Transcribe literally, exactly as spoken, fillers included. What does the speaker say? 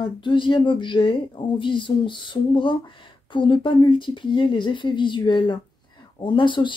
Un deuxième objet en vison sombre pour ne pas multiplier les effets visuels, en associant